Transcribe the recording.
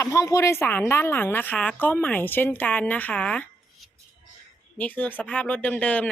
ห้องผู้โดยสารด้านหลังนะคะ ก็ใหม่เช่นกันนะคะ นี่คือสภาพรถเดิมๆ